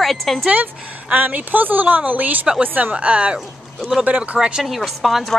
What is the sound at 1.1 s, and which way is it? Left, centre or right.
Speech, right.